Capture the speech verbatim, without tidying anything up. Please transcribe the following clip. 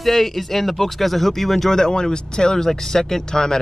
Day is in the books, guys. I hope you enjoyed that one. It was Taylor's like second time at